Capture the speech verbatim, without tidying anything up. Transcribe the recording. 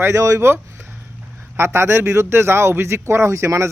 দেওয়া হইব। আর তাদের বিরুদ্ধে যা অভিযোগ করা হয়েছে, মানে।